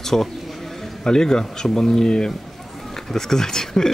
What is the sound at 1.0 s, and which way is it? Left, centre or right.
Speech, left.